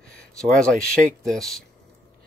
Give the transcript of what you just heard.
So as I shake this,